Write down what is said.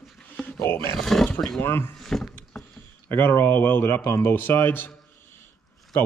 Oh, manifold's pretty warm. I got her all welded up on both sides. Got